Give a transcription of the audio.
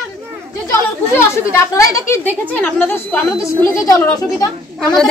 যে জলের খুবই অসুবিধা, আপনারা এটা কি দেখেছেন? আমাদের স্কুলে যে জলের অসুবিধা, আমাদের।